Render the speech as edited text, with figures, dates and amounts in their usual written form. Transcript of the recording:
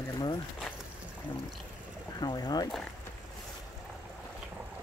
ចាំមើលខ្ញុំហើយហើយ។